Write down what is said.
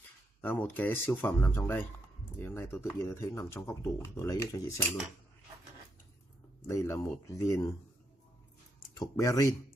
Đó, một cái siêu phẩm nằm trong đây. Thì hôm nay tôi tự nhiên thấy nằm trong góc tủ, tôi lấy cho chị xem luôn. Đây là một viên thuộc Berin.